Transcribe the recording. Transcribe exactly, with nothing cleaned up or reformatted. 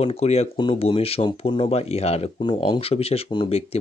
করিয়া কোনো ভূমির সম্পূর্ণ বা ইহার কোনো অংশবিশেষ কোনো ব্যক্তি।